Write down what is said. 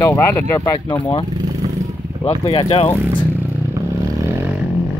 Don't ride a dirt bike no more. Luckily I don't.